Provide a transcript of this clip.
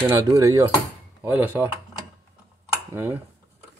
Senador aí, ó. Olha só. Né?